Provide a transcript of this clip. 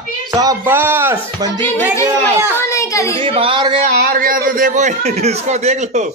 शाबाश, मंजीत जीत गया। कुलदीप हार गया, हार गया। तो देखो इसको देख लो।